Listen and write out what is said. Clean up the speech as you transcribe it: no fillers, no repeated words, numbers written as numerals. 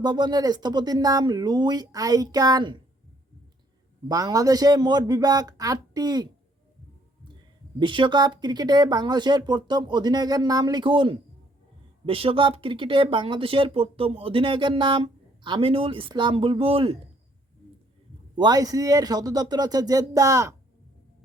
ভবনের স্থপতির নাম Luis icon. বাংলাদেশে মোট বিভাগ ৮টি। বিশ্বকাপ ক্রিকেটে বাংলাদেশের প্রথম অধিনায়কের নাম লিখুন। বিশ্বকাপ ক্রিকেটে বাংলাদেশের প্রথম অধিনায়কের নাম আমিনুল ইসলাম বুলবুল। ওআইসি এর সদর দপ্তর আছে জেদ্দা।